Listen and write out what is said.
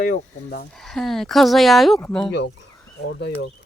Yok bundan. He, kaz ayağı yok mu? Yok. Orada yok.